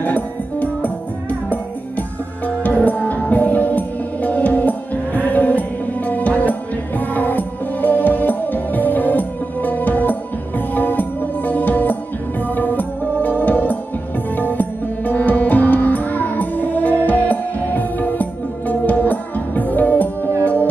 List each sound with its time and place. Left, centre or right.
0.0 s music: left